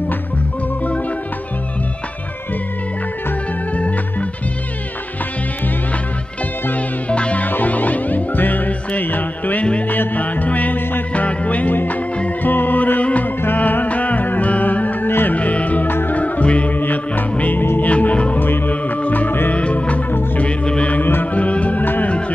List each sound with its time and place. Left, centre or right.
3.7 s music: left
7.1 s music: left
7.4 s music: left
11.7 s music: left
13.0 s music: left
15.0 s music: left
15.3 s music: left
16.7 s music: left
19.5 s music: left
21.0 s music: left
21.3 s music: left
21.8 s music: left